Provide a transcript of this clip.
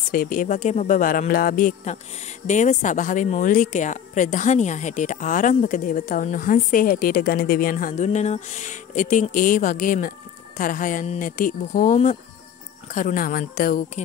වේවි. ඒ වගේම ඔබ වරම්ලාභියෙක් නම් දේව සභාවේ මූලිකයා, ප්‍රධානියා හැටියට, ආරම්භක දේවතාවුන් වහන්සේ හැටියට ගණ දෙවියන් හඳුන්වනවා. ඉතින් ඒ වගේම තරහ යන්නේ නැති බොහෝම කරුණාවන්ත වූ.